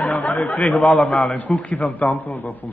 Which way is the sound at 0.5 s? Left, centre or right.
Left.